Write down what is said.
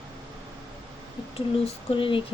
একটু লুজ করে রেখে।